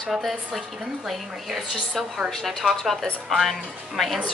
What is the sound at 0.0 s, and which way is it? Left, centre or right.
A woman's voice, centre.